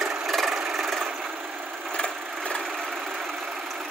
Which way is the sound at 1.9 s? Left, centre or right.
Left.